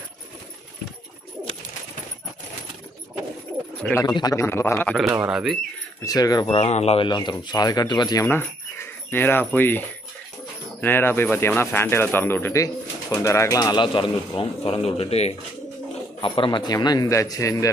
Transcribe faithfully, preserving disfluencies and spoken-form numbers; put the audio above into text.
வராது, மிச்சம் இருக்கிற புறாலாம் நல்லா வெளில வந்துடும். ஸோ அதுக்கடுத்து பார்த்தீங்கன்னா நேராக போய் நேராக போய் பார்த்தீங்கன்னா ஃபேண்டையில் திறந்து விட்டுட்டு, ஸோ இந்த ரேக்கெலாம் நல்லா திறந்து விட்ருவோம். திறந்து விட்டுட்டு அப்புறம் பார்த்தீங்கன்னா இந்த இந்த.